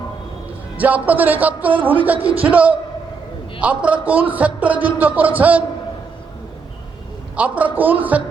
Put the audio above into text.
যে আপনাদের ৭১-এর ভূমিকা কি ছিল, আপনারা কোন সেক্টরে যুদ্ধ করেছেন, আপনারা কোন সেক্টর।